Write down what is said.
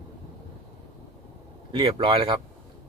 เรียบร้อยแล้วครับ